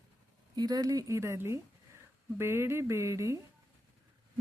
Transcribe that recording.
ಇರಲಿ ಇರಲಿ, ಬೇಡಿ ಬೇಡಿ.